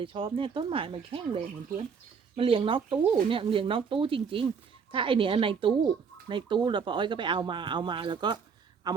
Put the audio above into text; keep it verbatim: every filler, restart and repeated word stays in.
ชอบเนี่ยต้นไม้มันแข็งแรงเพื่อนๆมันเลี้ยงนอกตู้เนี่ยเลี้ยงนอกตู้จริง ๆ ถ้าไอเนี้ยในตู้ในตู้แล้วป้าอ้อยก็ไปเอามาเอามาแล้วก็เอา